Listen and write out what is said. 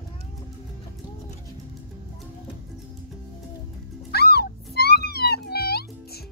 Oh, sorry I'm late.